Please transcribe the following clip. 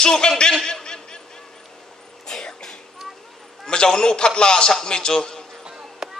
Zu kan din. Mizo nu phat la sak mi chu.